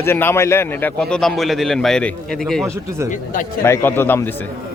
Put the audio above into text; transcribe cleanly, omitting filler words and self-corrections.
যে নামাইলেন, এটা কত দাম বলে দিলেন বাইরে? এদিকে। ভাই কত দাম দিছে?